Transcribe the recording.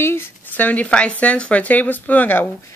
75 cents for a tablespoon. I got